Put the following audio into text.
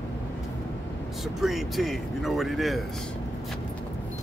Supreme Team, you know what it is.